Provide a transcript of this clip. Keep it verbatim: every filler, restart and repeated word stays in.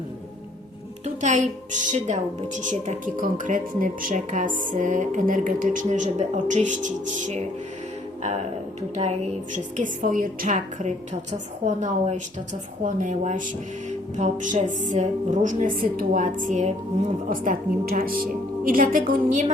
Tutaj przydałby Ci się taki konkretny przekaz energetyczny, żeby oczyścić tutaj wszystkie swoje czakry, to co wchłonąłeś, to co wchłonęłaś poprzez różne sytuacje w ostatnim czasie. I dlatego nie ma